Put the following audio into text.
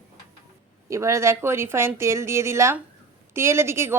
এবারে দেখো রিফাইন তেল দিয়ে দিলাম। তেল এদিকে।